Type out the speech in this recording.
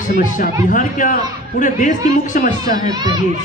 समस्या बिहार क्या पूरे देश की मुख्य समस्या है दहेज।